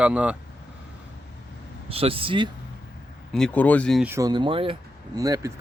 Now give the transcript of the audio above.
На шасі, ні корозії, нічого немає, не.